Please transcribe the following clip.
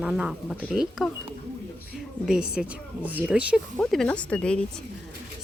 На батарейках 10 зірочок по 99.